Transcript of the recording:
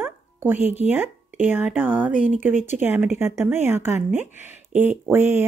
කොහෙ ගියත් එයාට ආවේනික වෙච්ච කෑම ටිකක් තමයි එයා කන්නේ. ඒ ඔය.